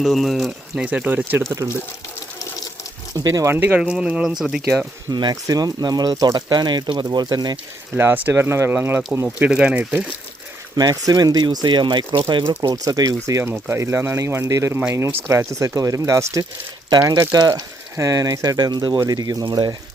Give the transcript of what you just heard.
ഒന്ന് നൈസായിട്ട് ഉരച്ചെടുത്തിട്ടുണ്ട്. പിന്നെ വണ്ടി കഴുകുമ്പോൾ നിങ്ങളൊന്ന് ശ്രദ്ധിക്കുക, മാക്സിമം നമ്മൾ തുടക്കാനായിട്ടും അതുപോലെ തന്നെ ലാസ്റ്റ് വരുന്ന വെള്ളങ്ങളൊക്കെ ഒന്ന് ഒപ്പിയെടുക്കാനായിട്ട് മാക്സിമം എന്ത് യൂസ് ചെയ്യുക, micro fibre clothes ഒക്കെ യൂസ് ചെയ്യാൻ നോക്കുക. ഇല്ലാന്നാണെങ്കിൽ വണ്ടിയിലൊരു മൈന്യൂട്ട് സ്ക്രാച്ചസ് ഒക്കെ വരും. ലാസ്റ്റ് ടാങ്കൊക്കെ നൈസായിട്ട് എന്ത് പോലെ ഇരിക്കും, നമ്മുടെ.